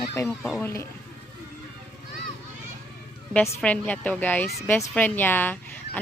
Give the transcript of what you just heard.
Ay, pa mo pauli. Best friend niya to, guys. Best friend niya.